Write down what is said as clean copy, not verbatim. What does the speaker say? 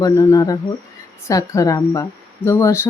बनवणार आहोत साखर आंबा, जो वर्ष.